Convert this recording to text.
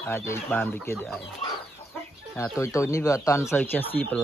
អាចអីបានដូចគេដូចឯង។ អាតូចតូចនេះវាអត់តាន់សូវចេះស៊ីបន្